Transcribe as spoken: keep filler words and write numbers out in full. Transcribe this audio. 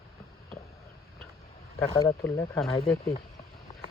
টাকাটা তো লেখা নাই দেখি।